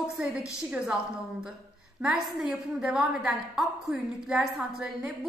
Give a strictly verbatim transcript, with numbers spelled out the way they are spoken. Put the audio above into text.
Çok sayıda kişi gözaltına alındı. Mersin'de yapımı devam eden Akkuyu Nükleer Santrali'ne bu